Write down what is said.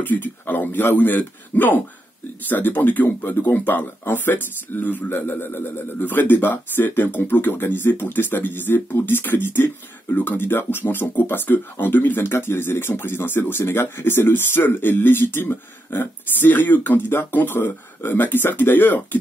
Alors on me dira, oui, mais non, ça dépend de quoi on parle. En fait, le vrai débat, c'est un complot qui est organisé pour déstabiliser, pour discréditer le candidat Ousmane Sonko, parce qu'en 2024, il y a les élections présidentielles au Sénégal, et c'est le seul et légitime, hein, sérieux candidat contre Macky Sall, qui d'ailleurs